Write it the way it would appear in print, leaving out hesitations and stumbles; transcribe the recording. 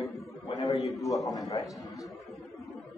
Whenever you do a comment, right?